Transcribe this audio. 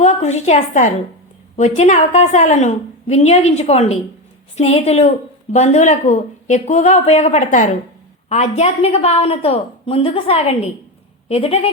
కృషి చేస్తారు. వచ్చిన అవకాశాలను వినియోగించుకోండి. స్నేహితులు, బంధువులకు ఎక్కువగా ఉపయోగపడతారు. ఆధ్యాత్మిక భావనతో ముందుకు సాగండి. ఎదుట.